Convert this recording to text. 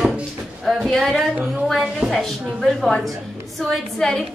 Wear a new and fashionable watch. So it's very